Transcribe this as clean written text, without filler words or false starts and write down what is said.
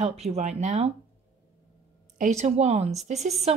Help you right now. Eight of Wands. This is